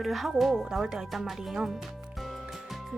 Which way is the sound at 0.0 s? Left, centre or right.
Centre.